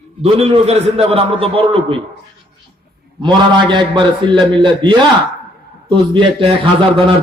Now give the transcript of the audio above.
ধনী লোকের চিন্তা করে আমরা তো বড় লোকই, মরার আগে একবারে চিল্লা মিল্লা দিয়া তসবি একটা 1000 দানার।